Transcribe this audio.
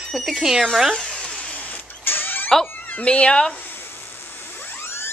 With the camera. Oh, Mia.